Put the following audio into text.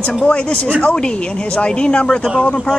Handsome boy, this is Odie, and his ID number at the Baldwin Park.